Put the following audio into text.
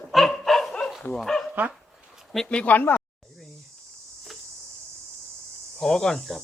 ร่วง ฮะ มีขวัญป่ะ พอก่อน